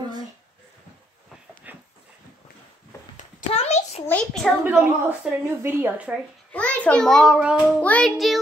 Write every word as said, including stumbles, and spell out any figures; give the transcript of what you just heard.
Tommy's sleeping. Tell me we're gonna be posting a new video, Trey. We're tomorrow. Doing, we're doing.